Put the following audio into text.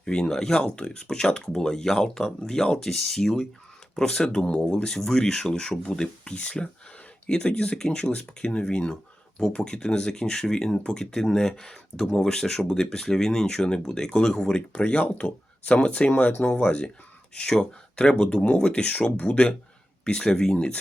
Війна? Ялтою. Спочатку була Ялта, в Ялті сіли, про все домовились, вирішили, що буде після, і тоді закінчили спокійно війну. Бо поки ти не закінчиш війну, поки ти не домовишся, що буде після війни, нічого не буде. І коли говорять про Ялту, саме це і мають на увазі, що треба домовитись, що буде після війни. Це